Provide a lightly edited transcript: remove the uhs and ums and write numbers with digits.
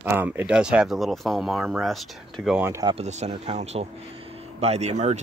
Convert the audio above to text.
It does have the little foam armrest to go on top of the center console by the emergency.